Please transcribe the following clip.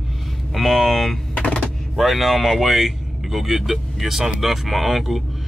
I'm right now on my way to go get something done for my uncle.